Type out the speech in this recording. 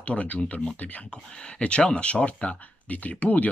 Raggiunto il Monte Bianco. E c'è una sorta di tripudio.